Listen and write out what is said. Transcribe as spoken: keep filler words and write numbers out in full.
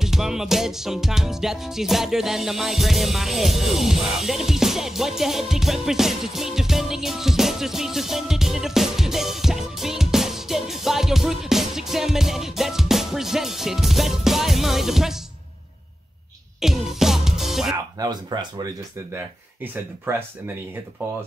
By my bed, sometimes death seems better than the migraine in my head. Wow. Let it be said what the headache represents. It's me defending in suspense. It's me suspended in a defense. This test being tested by a ruthless examiner that's represented best by my depressing thought. Wow, that was impressive what he just did there. He said depressed, and then he hit the pause.